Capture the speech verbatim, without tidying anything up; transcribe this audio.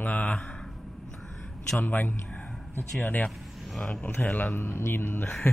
À, tròn vành rất chi là đẹp, à, có thể là nhìn.